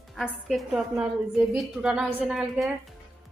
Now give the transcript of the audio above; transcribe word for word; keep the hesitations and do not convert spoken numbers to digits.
আজকে একটু আপনার যে বিটরুট আনা হয়েছে না কালকে।